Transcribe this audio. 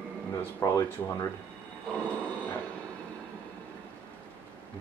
There's probably 200. Yeah.